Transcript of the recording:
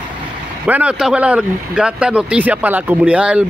Bueno, esta fue la grata noticia para la comunidad del